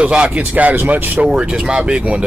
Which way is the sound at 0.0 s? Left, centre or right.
Centre.